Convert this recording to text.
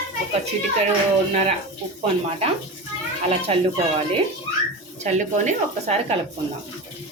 ఒక చిటికెడున్నర ఉప్పు అనమాట. అలా చల్లుకోవాలి. చల్లుకొని ఒక్కసారి కలుపుకుందాం.